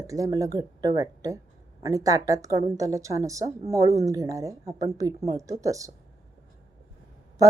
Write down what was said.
मला घट्ट वाटतंय आणि ताटात काढून त्याला छान असं मळून घेणार आहे, आपण पीठ मळतो तसं.